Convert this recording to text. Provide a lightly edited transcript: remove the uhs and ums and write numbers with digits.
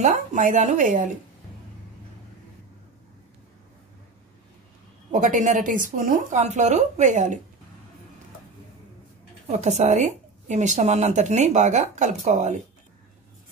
మైదాను వేయాలి. 1.5 tea spoon cornflour వేయాలి. ఒకసారి ఈ మిశ్రమాన్ని అంతటిని బాగా కలుపుకోవాలి.